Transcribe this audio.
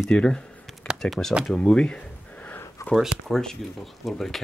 Theater. I could take myself to a movie. Of course, you get a little bit of